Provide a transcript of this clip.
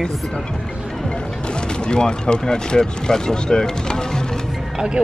Do you want coconut chips, pretzel sticks? I'll get